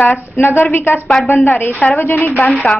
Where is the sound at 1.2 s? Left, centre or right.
Centre.